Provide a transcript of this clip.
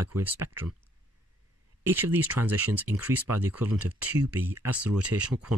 Microwave spectrum. Each of these transitions increased by the equivalent of 2b as the rotational quantum.